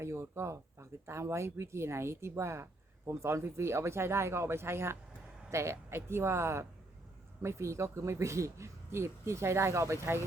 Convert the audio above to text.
ประโยชน์ก็ฝากติดตามไว้วิธีไหนที่ว่าผมสอนฟรีๆเอาไปใช้ได้ก็เอาไปใช้ฮะแต่ไอ้ที่ว่า ไม่ฟรีก็คือไม่ฟรี ที่ใช้ได้ก็เอาไปใช้